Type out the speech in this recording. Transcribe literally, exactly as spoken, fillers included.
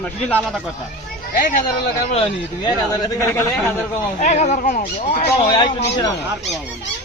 না, নিলে আলাদা কথা। এক হাজার হলে কারবার হয়নি, তুমি এক হাজার খালি খালি এক হাজার কমাও। এক হাজার কমাবো। কমাও, আর একটু নিচে নামো। আর কমাবো না।